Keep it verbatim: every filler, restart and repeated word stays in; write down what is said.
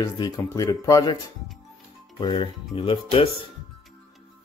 Here's the completed project where you lift this.